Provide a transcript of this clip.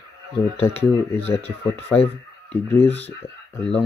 The vector Q is at 45 degrees along.